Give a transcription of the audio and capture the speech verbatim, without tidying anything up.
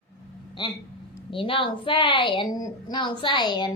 อ่ะนี่น้องไส้อันน้องไส้อัน